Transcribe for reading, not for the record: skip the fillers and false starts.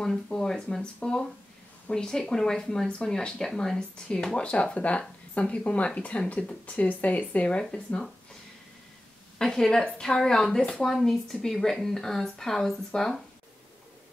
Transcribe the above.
1 and 4 is minus 4. When you take 1 away from minus 1, you actually get minus 2. Watch out for that. Some people might be tempted to say it's 0, but it's not. Okay, let's carry on. This one needs to be written as powers as well.